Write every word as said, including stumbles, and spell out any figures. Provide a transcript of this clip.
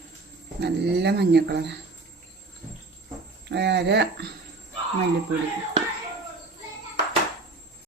നല്ല മഞ്ഞ കളറാണ്. അര മല്ലിപ്പൊടി.